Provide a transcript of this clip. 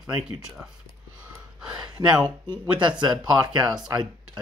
Thank you, Jeff. Now, with that said, podcast, I